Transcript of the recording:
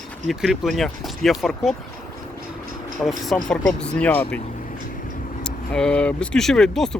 Є кріплення, є фаркоп, але сам фаркоп знятий. Безключовий доступ.